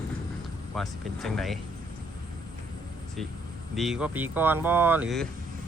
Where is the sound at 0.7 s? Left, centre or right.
Centre.